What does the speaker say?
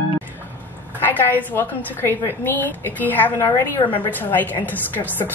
Hi guys, welcome to Crave With Me. If you haven't already, remember to like and to subscribe.